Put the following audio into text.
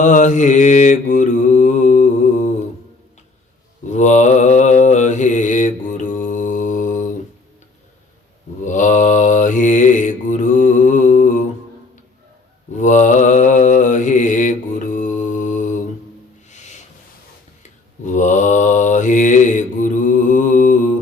Waheguru, Waheguru, Waheguru, Waheguru, Waheguru.